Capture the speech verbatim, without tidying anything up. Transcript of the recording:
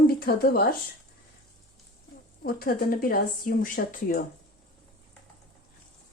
Bir tadı var. O tadını biraz yumuşatıyor.